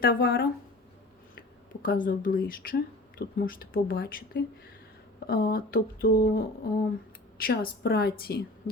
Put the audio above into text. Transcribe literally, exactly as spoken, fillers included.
Товару. Показую ближче, тут можете побачити. Тобто час праці.